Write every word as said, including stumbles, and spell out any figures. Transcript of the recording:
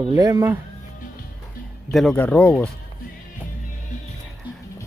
Problema de los garrobos.